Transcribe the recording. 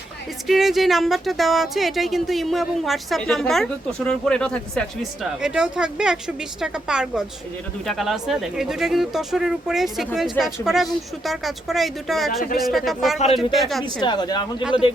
স্ক্রিনে যে নাম্বারটা দেওয়া আছে, এটাই কিন্তু ইমো এবং হোয়াটসঅ্যাপ নাম্বার। তোষরের উপর এটাও থাকতেছে 120 টাকা। এটাও থাকবে 120 টাকা পার গজ। এই যে এটা দুইটা কালার আছে, দেখেন। এই দুটো কিন্তু তসরের উপরে সিকোয়েন্স কাজ করা এবং সুতার কাজ করা। এই দুটো 120 টাকা পার গজে পেয়ে যাচ্ছেন। 120 টাকা গজ। এখন যেগুলো।